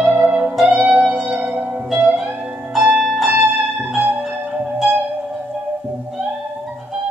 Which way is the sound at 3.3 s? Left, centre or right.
Right.